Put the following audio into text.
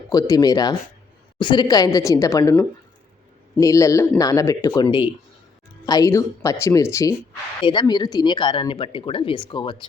కొత్తిమీర, ఉసిరికాయంత చింతపండును నీళ్ళల్లో నానబెట్టుకోండి. 5 పచ్చిమిర్చి లేదా మీరు తినే కారాన్ని బట్టి కూడా వేసుకోవచ్చు.